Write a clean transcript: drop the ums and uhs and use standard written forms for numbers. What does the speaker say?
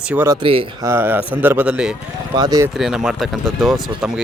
ಶಿವರಾತ್ರಿ ಸಂದರ್ಭದಲ್ಲಿ ಪಾದಯಾತ್ರೆಯನ್ನು ಮಾಡ್ತಕ್ಕಂಥದ್ದು. ಸೊ ತಮಗೆ.